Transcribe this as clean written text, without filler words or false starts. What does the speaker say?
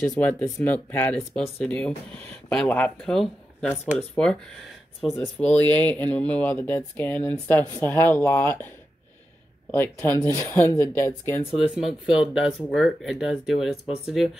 Is what this milk pad is supposed to do by Labco. That's what it's for. It's supposed to exfoliate and remove all the dead skin and stuff. So I had a lot, like tons and tons of dead skin. So this milk fill does work. It does do what it's supposed to do.